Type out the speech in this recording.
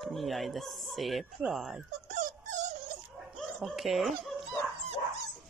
Jaj, de szép vagy. Oké.